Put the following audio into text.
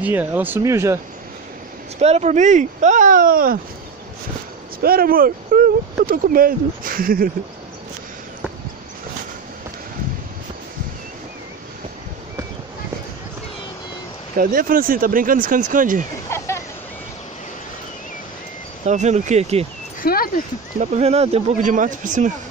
Ela sumiu já. Espera por mim! Ah! Espera, amor! Eu tô com medo. Cadê a Francine? Tá brincando esconde-esconde? Tava vendo o que aqui? Nada. Não dá pra ver nada, tem um pouco de mato por cima.